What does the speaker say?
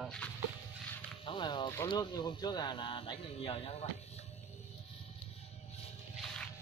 Sóng là có nước như hôm trước là đánh được nhiều nha các bạn.